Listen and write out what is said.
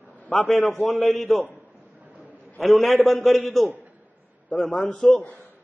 બાપે એનો ફોન લઈ લીધો, એનું નેટ બંધ કરી દીધું. તમે માનશો?